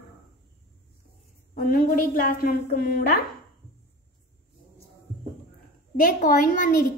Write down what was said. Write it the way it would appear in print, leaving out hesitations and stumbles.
ഒന്നും കൂടി ഗ്ലാസ് നമുക്ക് മൂടാം. ഇതേ കോയിൻ വന്നിരിക്കും.